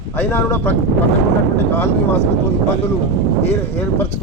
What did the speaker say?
అయినా కూడా పక్కన ఉన్నటువంటి కాలనీ వాసులతో ఇబ్బందులు ఏర్పరచుకు.